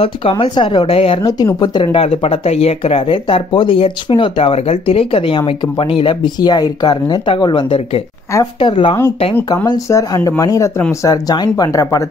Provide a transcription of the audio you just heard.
கமல் சாரோட 232வது படத்தை இயக்குறாரு. தற்போது எச் வினோத் அவர்கள் திரைக்கதை அமைக்கும் பணியில பிஸியா இருக்காருன்னு தகவல் வந்திருக்கு. After long time Kamal sir and Mani Ratnam sir join பண்ற படத்தை.